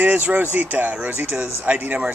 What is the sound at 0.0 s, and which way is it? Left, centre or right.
Speech, right.